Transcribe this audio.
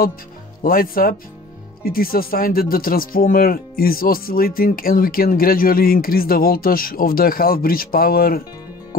Lights up, it is a sign that the transformer is oscillating and we can gradually increase the voltage of the half bridge power.